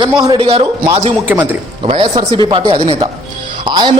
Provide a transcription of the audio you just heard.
జగన్మోహన్ రెడ్డి గారు మాజీ ముఖ్యమంత్రి, వైఎస్ఆర్సీపీ పార్టీ అధినేత. ఆయన.